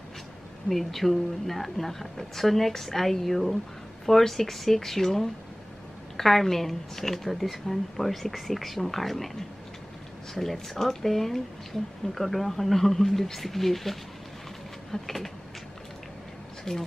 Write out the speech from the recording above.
Medyo na nakatat. So, next ay yung 466, yung Carmen. So, ito, this one, 466 yung Carmen. So, let's open. So, nagkaroon ako ng lipstick dito. Okay. So, yung